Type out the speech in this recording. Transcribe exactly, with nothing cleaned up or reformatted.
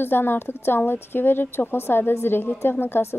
Yüzdən artıq canlı itki verib, çoxlu sayda zirehli texnikası.